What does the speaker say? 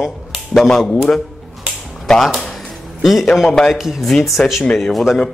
Da Magura, tá? E é uma bike 27,5. Eu vou dar minha